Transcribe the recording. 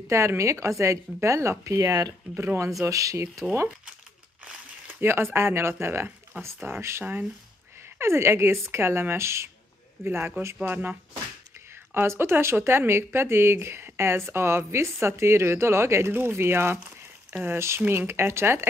Termék az egy Bella Pierre bronzosító. Ja, az árnyalat neve a Starshine. Ez egy egész kellemes, világos barna. Az utolsó termék pedig ez a visszatérő dolog, egy Luvia smink ecset.